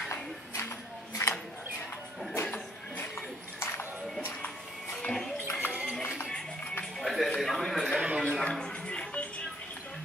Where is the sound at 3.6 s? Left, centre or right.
Left.